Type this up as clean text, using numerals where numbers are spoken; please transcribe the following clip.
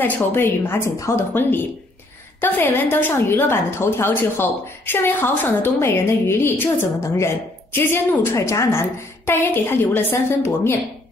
在筹备与马景涛的婚礼。当绯闻登上娱乐版的头条之后，身为豪爽的东北人的于丽这怎么能忍？直接怒踹渣男，但也给他留了3分薄面。